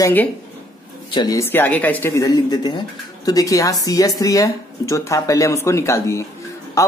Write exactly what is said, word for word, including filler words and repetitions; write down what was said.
जाएंगे। चलिए इसके आगे का स्टेप इधर लिख देते हैं। तो देखिए यहाँ C H three है जो था पहले हम उसको निकाल दिए। अब।